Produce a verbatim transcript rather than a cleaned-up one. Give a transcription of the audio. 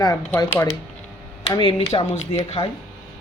না, ভয় করে, আমি এমনি চামচ দিয়ে খাই।